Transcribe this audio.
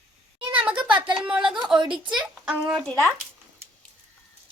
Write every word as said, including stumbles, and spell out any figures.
ഇനി നമുക്ക് പത്തൽമുളക് ഒടിച്ച് അങ്ങോട്ടിടാം.